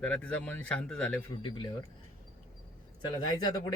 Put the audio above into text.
जरा तिचं मन शांत झालंय फ्रुटी पिल्यावर. चला, जायचं आता पुढे.